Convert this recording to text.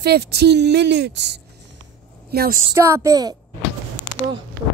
15 minutes. Now stop it.